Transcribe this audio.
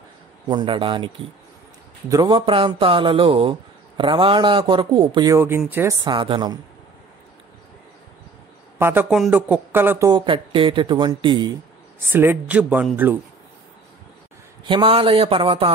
ఉండడానికి. ధ్రువ ప్రాంతాలలో రవాణా కొరకు ఉపయోగించే సాధనం. 11 కుక్కలతో కట్టేటటువంటి స్లెడ్జ్ బండ్లు. హిమాలయ పర్వతాల.